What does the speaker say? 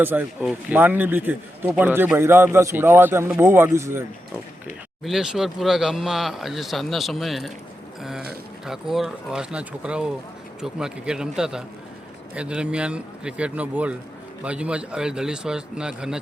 સાહેબ. માનની બીકે તો પણ જે બૈરા બધા છોડાવવા હતા એમને બહુ વાગ્યું છે સાહેબ. ઓકે. બિલેશ્વરપુરા ગામમાં આજે સાંજના સમયે ઠાકોર વાસના છોકરાઓ ચોકમાં ક્રિકેટ રમતા હતા. એ દરમિયાન ક્રિકેટનો બોલ બાજુમાં જ આવેલ દલિતવાસના ઘરના